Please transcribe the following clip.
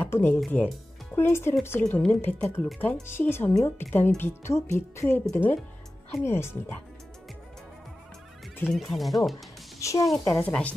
나쁜 LDL, 콜레스테롤 흡수를 돕는 베타글루칸, 식이섬유, 비타민 B2, B12 등을 함유하였습니다. 드링크 하나로 취향에 따라서 맛있는